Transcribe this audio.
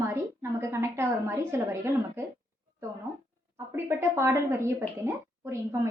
மாதிரி நமக்கு கனெக்ட் ஆகிற மாதிரி சில வரிகள் நமக்கு தோணும். அப்படிப்பட்ட பாடல் வரியை பற்றின ஒரு இன்ஃபர்மேஷன்.